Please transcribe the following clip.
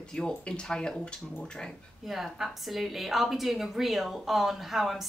Your entire autumn wardrobe. Yeah, absolutely. I'll be doing a reel on how I'm